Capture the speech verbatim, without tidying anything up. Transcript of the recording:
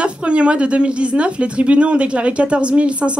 Neuf premiers mois de deux mille dix-neuf, les tribunaux ont déclaré quatorze mille cinq cents